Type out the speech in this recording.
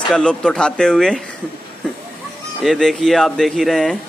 इसका लुत्फ़ उठाते हुए। ये देखिए, आप देख ही रहे हैं।